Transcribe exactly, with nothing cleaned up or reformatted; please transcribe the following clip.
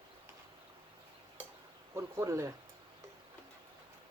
ข้นๆเลย